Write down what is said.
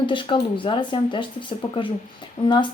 Шкалу. Зараз я вам теж це все покажу. У нас